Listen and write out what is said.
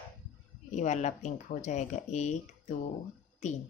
ये वाला पिंक हो जाएगा 1 2 3।